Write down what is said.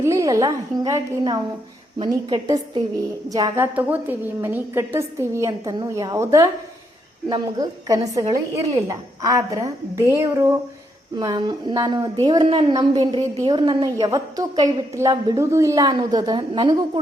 ಇರಲಿಲ್ಲಲ್ಲ. ಹೀಗಾಗಿ ನಾವು ಮನೆ ಕಟ್ಟಿಸ್ತೀವಿ, ಜಾಗ ತಗೋತೀವಿ, ಮನೆ ಕಟ್ಟಿಸ್ತೀವಿ ಅಂತನೂ ಯಾವುದೇ ನಮ್ಗೆ ಕನಸುಗಳು ಇರಲಿಲ್ಲ. ಆದ್ರೆ ದೇವರು, ನಾನು ದೇವ್ರನ್ನ ನಂಬೇನ್ರಿ, ದೇವ್ರು ನನ್ನ ಯಾವತ್ತೂ ಕೈ ಬಿಟ್ಟಿಲ್ಲ, ಬಿಡುವುದೂ ಇಲ್ಲ ಅನ್ನೋದದ ನನಗೂ ಕೂಡ.